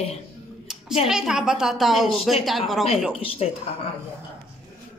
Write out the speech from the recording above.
شطيطها بطاطا وتاع البروكلو. كي شطيطها هاهي.